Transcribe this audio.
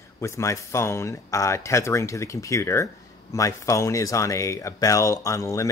With my phone tethering to the computer. My phone is on a Bell Unlimited.